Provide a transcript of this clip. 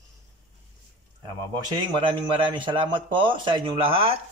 Mga bossing, maraming maraming salamat po sa inyong lahat.